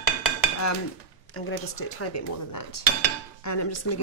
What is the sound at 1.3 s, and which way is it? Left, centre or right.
Speech, left.